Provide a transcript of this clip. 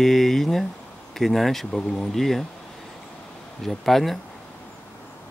Kenin, je sais pas comment on dit, hein. Japan.